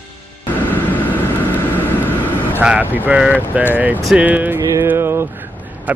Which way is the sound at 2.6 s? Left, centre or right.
Right.